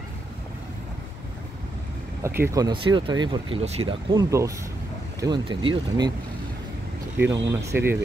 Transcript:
Aquí es conocido también porque los iracundos, tengo entendido, también tuvieron una serie